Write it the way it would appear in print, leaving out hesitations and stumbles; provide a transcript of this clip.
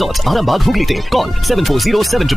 Arambagh, হুগলিতে। Call 7407।